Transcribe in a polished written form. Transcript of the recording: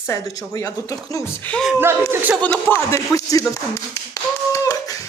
Все, до чого я доторкнусь, навіть якщо воно падає постійно в цьому житті.